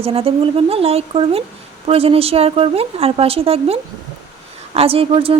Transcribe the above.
জানাতে ভুলবেন না, লাইক করবেন, প্রয়োজনে শেয়ার করবেন আর পাশে থাকবেন। আজ এই পর্যন্ত।